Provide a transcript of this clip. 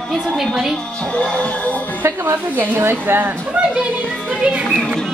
It's okay, buddy. Pick him up again. He likes that. Come on, Jamie. Let's go dance.